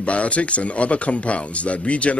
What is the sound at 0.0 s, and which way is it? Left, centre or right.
Speech, left.